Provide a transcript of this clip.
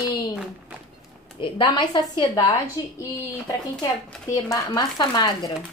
Dá mais saciedade e pra quem quer ter massa magra.